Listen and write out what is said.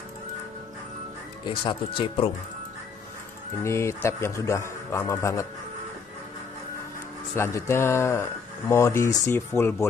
E1C Pro. Ini tab yang sudah lama banget. Selanjutnya mau diisi full.